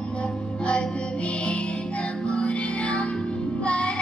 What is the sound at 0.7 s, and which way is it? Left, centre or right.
Music, left.